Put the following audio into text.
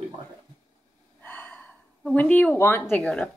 Flea market. When do you want to go to